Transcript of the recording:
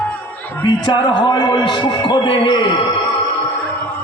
বিচার হয় ওই সূক্ষ্ম দেহে।